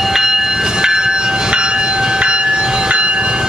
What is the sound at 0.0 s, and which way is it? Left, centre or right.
Train, centre.